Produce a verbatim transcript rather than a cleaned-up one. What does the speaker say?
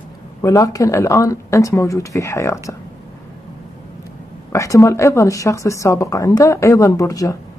ولكن الآن أنت موجود في حياته. واحتمال أيضا الشخص السابق عنده أيضا برجه.